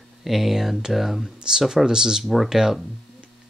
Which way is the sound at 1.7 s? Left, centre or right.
Centre.